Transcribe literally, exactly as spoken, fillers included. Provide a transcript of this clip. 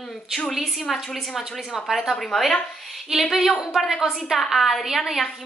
Chulísimas, chulísimas, chulísimas para esta primavera. Y le he pedido un par de cositas a Adriana y a Jimena.